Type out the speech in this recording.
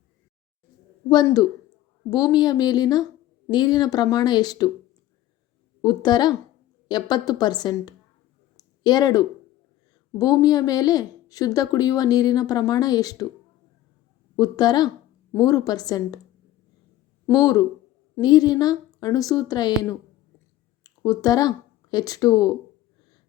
1. ಭೂಮಿಯ ಮೇಲಿನ ನೀರಿನ ಪ್ರಮಾಣ ಎಷ್ಟು? ಉತ್ತರ 70%. 2. ಭೂಮಿಯ ಮೇಲೆ ಶುದ್ಧ ಕುಡಿಯುವ ನೀರಿನ ಪ್ರಮಾಣ ಎಷ್ಟು? ಉತ್ತರ 3%. 3. ನೀರಿನ ಅಣುಸೂತ್ರ ಏನು? ಉತ್ತರ H2O.